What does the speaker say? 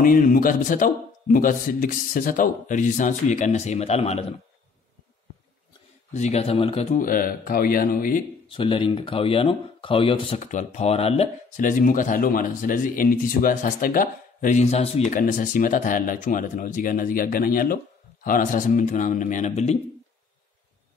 ይህንን ሙቀት ብሰጠው፣ ሙቀት ልክ ስሰጠው resistance ኡ እየቀነሰ ይመጣል ማለት ነው። እዚህ ጋር ተመልከቱ። ካውያ ነው ይሄ፣ soldering ካውያ ነው። ካውያው ተሰክቷል፣ power አለ። ስለዚህ ሙቀት አለው ማለት ነው። ስለዚህ NTC ው ጋር ሳስጠጋ resistance ኡ እየቀነሰ ሲመጣ ታያላችሁ ማለት ነው። እዚህ ጋር እና እዚህ ጋር አገናኛለሁ። አሁን 18 ምናምን ነው የሚያነብልኝ።